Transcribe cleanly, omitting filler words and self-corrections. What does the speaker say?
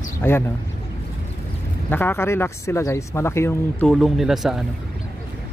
Ayan oh. Nakaka-relax sila guys. Malaki yung tulong nila sa ano.